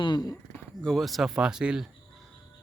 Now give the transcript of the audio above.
Gawa sa fossil.